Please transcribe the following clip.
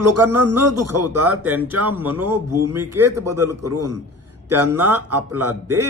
लोकांना न दुखवता त्यांच्या मनोभूमिकेत बदल करून त्यांना आपला देश.